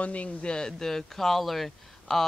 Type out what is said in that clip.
The color.